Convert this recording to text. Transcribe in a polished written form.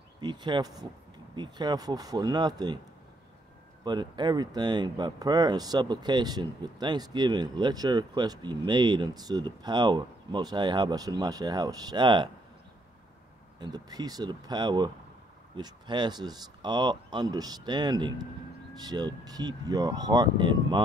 Be careful for nothing, but in everything by prayer and supplication with thanksgiving, let your request be made unto the power, Most High Yahweh Shema Yahawashi, and the peace of the power which passes all understanding shall keep your heart and mind.